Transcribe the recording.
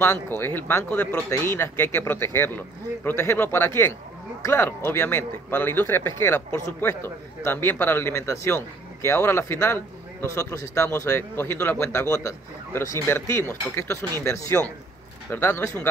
Banco, es el banco de proteínas que hay que protegerlo. ¿Protegerlo para quién? Claro, obviamente, para la industria pesquera, por supuesto, también para la alimentación, que ahora a la final nosotros estamos cogiendo la cuentagotas, pero si invertimos, porque esto es una inversión, ¿verdad? No es un